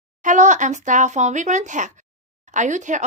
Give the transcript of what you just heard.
Hello, I'm Star from Weiguan Tech. Are you tired